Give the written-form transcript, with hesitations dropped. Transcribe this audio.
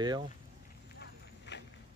Bill.